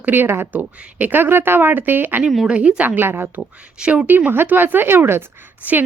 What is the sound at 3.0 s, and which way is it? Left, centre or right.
Speech, right.